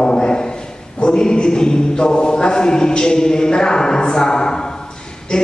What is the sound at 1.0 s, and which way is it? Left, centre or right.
Speech, left.